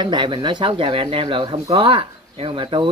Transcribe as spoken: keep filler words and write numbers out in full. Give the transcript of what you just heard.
Vấn đề mình nói xấu cha mẹ anh em là không có, nhưng mà tôi.